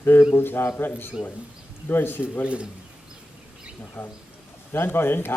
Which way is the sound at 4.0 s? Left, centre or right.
Left.